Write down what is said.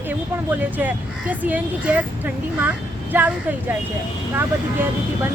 એવું પણ બોલે છે કે સીએનજી ગેસ ઠંડીમાં જાડું થઈ જાય છે. તો આ બધી ગેરરીતિ બંધ.